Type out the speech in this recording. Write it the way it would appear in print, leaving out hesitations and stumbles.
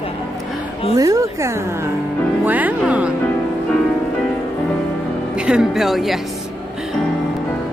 Luca. Wow. And Bill, yes.